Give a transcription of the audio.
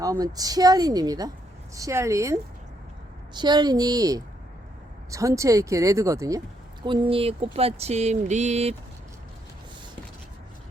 다음은 치알린입니다. 치알린. 치알린이 전체 이렇게 레드거든요. 꽃잎, 꽃받침, 립.